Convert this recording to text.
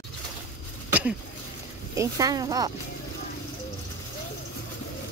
Inh sang hŏ.